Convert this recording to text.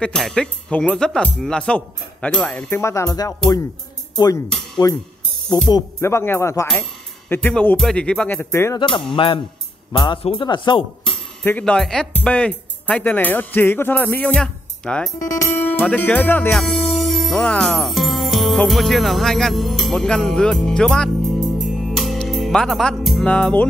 Cái thể tích thùng nó rất là sâu. Đấy, như vậy tiếng bát ra nó sẽ uỳnh uỳnh uỳnh bụp bụp. Nếu bác nghe qua điện thoại ấy, thì tiếng bụp bụp ấy thì khi bác nghe thực tế nó rất là mềm và nó xuống rất là sâu. Thì cái đời SP 24 này nó chỉ có cho là Mỹ thôi nhá. Đấy. Và thiết kế rất là đẹp. Nó là thùng nó chia làm hai ngăn, một ngăn giữa chứa bát, bát là bát mà 4.